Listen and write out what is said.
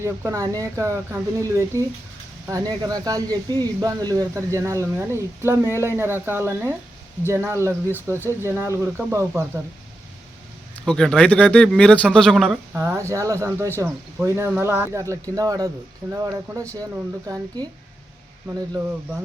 చెప్పుకొని అనేక కంపెనీలు పెట్టి అనేక రకాలు చెప్పి ఇబ్బందులు పెడతారు జనాలను. కానీ ఇట్లా మేలైన రకాలనే జనాలకు తీసుకొస్తే జనాలు కూడా బాగుపడతారు. ఓకే అండి, రైతుకైతే మీరైతే సంతోషంగా ఉన్నారా? చాలా సంతోషం. పోయినా మళ్ళీ అట్లా కింద పడదు. కింద పడకుండా చేను వండుకానికి మన ఇట్లా.